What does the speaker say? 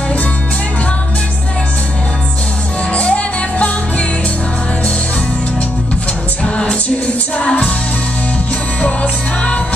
Good conversation and sex. And if I'm being honest, from time to time, you cross my